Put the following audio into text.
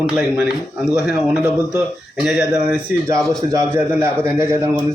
Like money. అందుకోసం ఉన్న డబ్బులతో ఎంజాయ్ చేద్దాం అనేసి, జాబ్ వస్తే జాబ్ చేద్దాం, లేకపోతే ఎంజాయ్ చేద్దాం.